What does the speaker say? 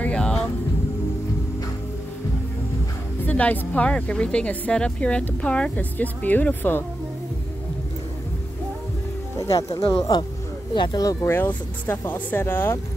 Y'all. It's a nice park. Everything is set up here at the park. It's just beautiful. They got the little grills and stuff all set up.